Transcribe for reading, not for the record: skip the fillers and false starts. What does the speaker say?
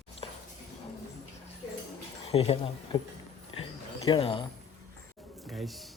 ಕೇಳ. ಗೈಸ್.